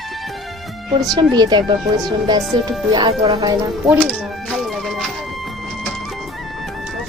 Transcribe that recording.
পরেছিলাম, বিয়েতে একবার পরেছিলাম, ব্যাস এটুকুই, আর পরা হয় না, পরি না, ভালো লাগে না।